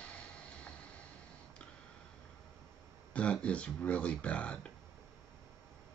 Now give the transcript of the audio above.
That is really bad.